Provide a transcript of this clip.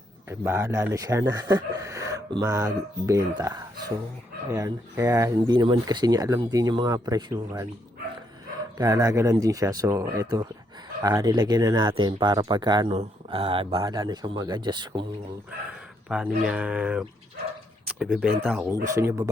Ay, bahala na siya na magbenta. So, ayan. Kaya hindi naman kasi niya alam din yung mga presyuhan. Kaya lang din siya. So, ito, nilagyan na natin para pagka ano, bahala na siyang mag-adjust kung paano niya ibebenta. Kung gusto niya.